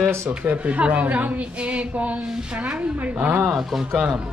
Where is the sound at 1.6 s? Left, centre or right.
Right.